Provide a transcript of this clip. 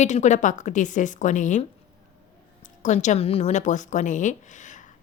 వీటిని కూడా పక్కకు తీసేసుకొని కొంచెం నూనె పోసుకొని.